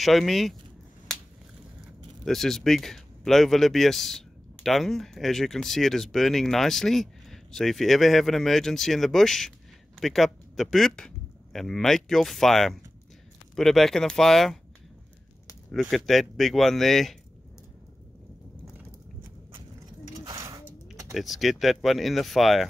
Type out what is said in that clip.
Show me. This is big blou wildebees dung. As you can see, it is burning nicely. So if you ever have an emergency in the bush, pick up the poop and make your fire. Put it back in the fire. Look at that big one there. Let's get that one in the fire.